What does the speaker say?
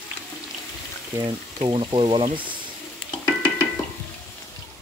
Keyin tovuqni qo'yib olamiz.